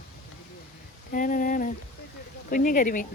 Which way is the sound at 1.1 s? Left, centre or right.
Left.